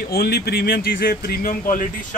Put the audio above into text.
Only premium चीजें, premium quality.